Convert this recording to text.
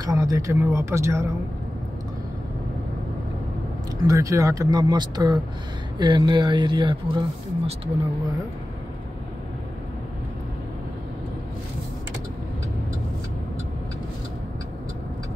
खाना दे के मैं वापस जा रहा हूँ। देखिए यहाँ कितना मस्त ये नया एरिया है, पूरा मस्त बना हुआ है।